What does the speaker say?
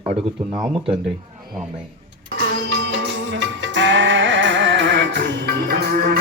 అడుగుతున్నాము తండ్రి, ఆమేన్.